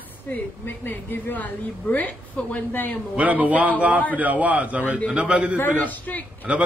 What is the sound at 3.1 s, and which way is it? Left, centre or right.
Speech, right.